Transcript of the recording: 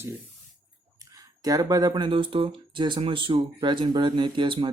છીએ. ત્યારબાદ આપણે દોસ્તો જે સમજશું પ્રાચીન ભારતના ઇતિહાસમાં.